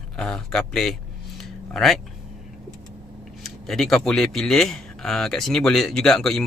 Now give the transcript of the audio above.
CarPlay. Alright. Jadi kau boleh pilih kat sini, boleh juga kau.